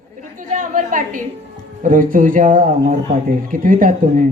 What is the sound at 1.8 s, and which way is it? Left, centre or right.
A woman's voice, right.